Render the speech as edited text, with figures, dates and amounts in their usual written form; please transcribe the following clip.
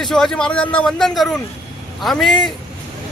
शिवाजी महाराजांना वंदन करून आम्ही.